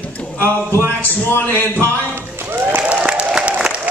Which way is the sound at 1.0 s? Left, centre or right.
Left.